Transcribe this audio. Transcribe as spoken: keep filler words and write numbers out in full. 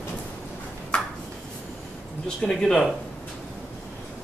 I'm just gonna get a